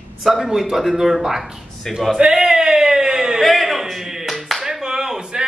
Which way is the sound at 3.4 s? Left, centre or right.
Centre.